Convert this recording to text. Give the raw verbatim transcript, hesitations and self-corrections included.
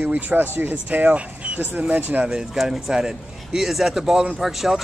We trust you. His tail, just the mention of it, has got him excited. He is at the Baldwin Park Shelter.